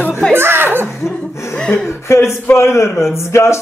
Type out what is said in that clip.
Hej Spider-Man, zgaś.